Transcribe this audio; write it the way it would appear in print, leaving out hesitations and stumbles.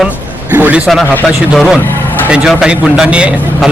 पोलिसांना हाताशी धरून त्यांच्यावर काही गुंडांनी हल्ला.